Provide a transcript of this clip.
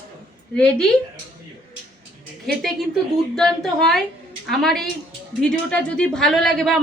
Ready. খেতে কিন্তু দুর্দান্ত হয়। আমার এই ভিডিওটা যদি ভালো লাগে বা।